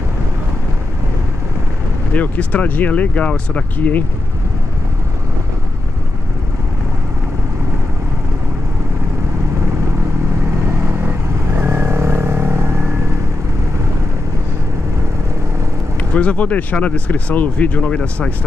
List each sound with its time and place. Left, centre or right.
2.1 s speech: left
10.9 s vehicle: right
16.0 s speech: centre